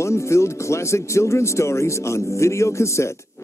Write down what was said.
Fun-filled classic children's stories on videocassette.